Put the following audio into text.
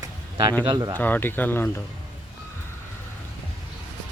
తాటికల్లు రా. తాటికల్లు అంటారు.